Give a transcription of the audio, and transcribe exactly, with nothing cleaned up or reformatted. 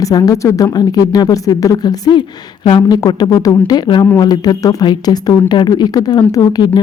సంగతి చూద్దాం అని కిడ్నాపర్స్ ఇద్దరు కలిసి రాముని కొట్టబోతూ ఉంటే రాము వాళ్ళిద్దరితో ఫైట్ చేస్తూ ఉంటాడు. ఇక దాంతో కిడ్నాప్.